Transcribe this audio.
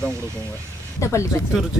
தான் கொடுக்குங்க. சித்தூர்.